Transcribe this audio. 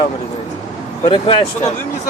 Різниця? Перехрестя. Шановний, ви мені